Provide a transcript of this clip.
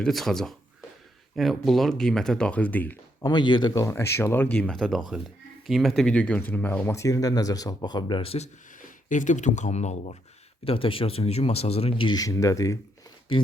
Yerdə çıxacaq. Yəni bunlar qiymətə daxil deyil. Amma yerdə qalan əşyalar qiymətə daxildir. Qiymət də video görüntünün məlumat yerində nəzər salıb baxa bilərsiniz. Evdə bütün kommunal var. Bir daha təkrar edirəm ki, Masazırın girişindədir.